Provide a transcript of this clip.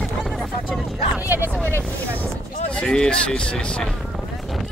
Sì, adesso ve le giro, adesso ci Sì.